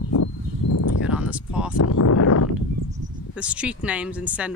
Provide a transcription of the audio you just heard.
You go down this path and all the way around. The street names in San